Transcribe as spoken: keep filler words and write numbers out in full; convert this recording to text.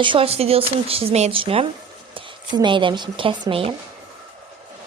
Shorts videosunu çizmeyi düşünüyorum. Çizmeyi demişim, kesmeyi.